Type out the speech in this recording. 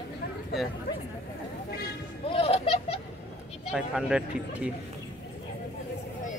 Yeah. 550.